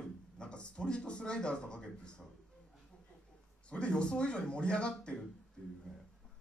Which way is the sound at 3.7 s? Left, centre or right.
Centre.